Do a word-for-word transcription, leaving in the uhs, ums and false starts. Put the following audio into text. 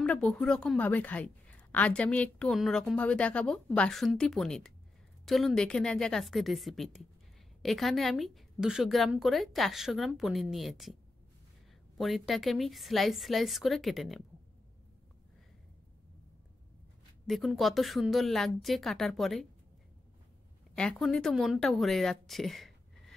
আমরা বহু রকমভাবে খাই, আজ আমি একটু অন্যরকমভাবে দেখাবো বাসন্তী পনির। চলুন দেখে নেওয়া যাক আজকের রেসিপিটি। এখানে আমি দুশো গ্রাম করে চারশো গ্রাম পনির নিয়েছি। পনিরটাকে আমি স্লাইস স্লাইস করে কেটে নেব। দেখুন কত সুন্দর লাগছে কাটার পরে, এখনই তো মনটা ভরে যাচ্ছে।